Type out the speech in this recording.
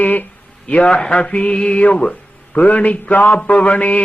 யா ஹஃபீழ் பேணி காப்பவனே.